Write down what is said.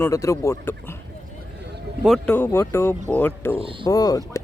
ನೋಡಿದ್ರು boat boat boat boat boat.